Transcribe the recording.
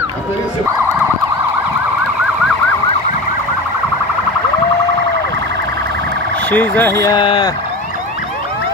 XRE.